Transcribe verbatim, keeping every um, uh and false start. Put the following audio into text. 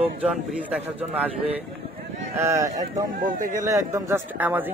লোকজন ব্রিজ দেখার জন্য আসবে। একদম বলতে গেলে একদম জাস্ট অ্যামাজিং।